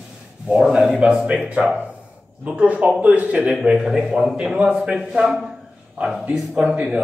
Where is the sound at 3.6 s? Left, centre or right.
Centre.